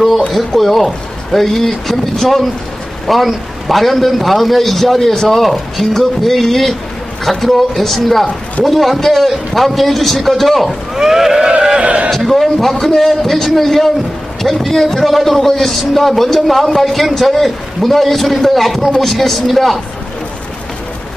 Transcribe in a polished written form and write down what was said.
했고요. 이 캠핑촌 마련된 다음에 이 자리에서 긴급회의 갖기로 했습니다. 모두 함께 다 함께 해주실 거죠? 즐거운 박근혜 퇴진을 위한 캠핑에 들어가도록 하겠습니다. 먼저 마음 밝힌 저희 문화예술인들 앞으로 모시겠습니다.